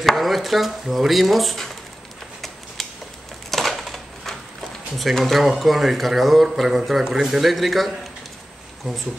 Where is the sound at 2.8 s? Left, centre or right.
Centre.